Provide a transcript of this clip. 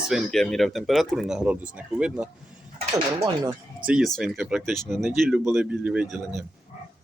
Свинки я міряв температуру, на градуснику видно. Все нормально. Цієї свинки практично неділю були білі виділення.